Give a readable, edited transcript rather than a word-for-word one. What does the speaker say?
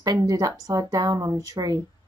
Suspended upside down on a tree.